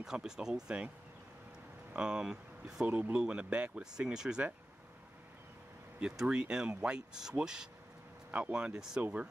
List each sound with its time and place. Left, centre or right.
0.0 s speech: centre
2.0 s speech: centre
5.9 s speech: centre
8.3 s speech: right